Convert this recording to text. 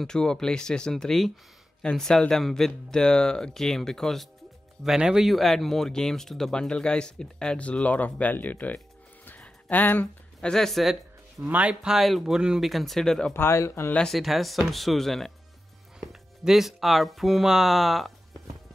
2 or PlayStation 3 and sell them with the game, because whenever you add more games to the bundle, guys, it adds a lot of value to it. And as I said, my pile wouldn't be considered a pile unless it has some shoes in it. These are Puma.